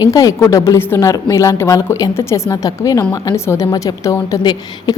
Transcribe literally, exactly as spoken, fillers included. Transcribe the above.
ఇంకా ఎక్కువ డబ్బులు ఇస్తున్నారు. మీలాంటి వాళ్ళకు ఎంత చేసినా తక్కువేనమ్మా అని సోదెమ్మ చెప్తూ ఉంటుంది. ఇక.